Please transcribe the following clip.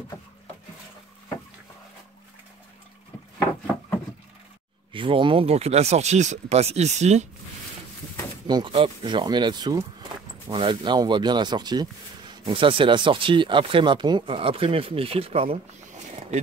Je vous remonte, donc la sortie passe ici. Donc hop, je remets là-dessous. Voilà, là on voit bien la sortie. Donc ça c'est la sortie après ma pompe, après mes filtres, pardon. Et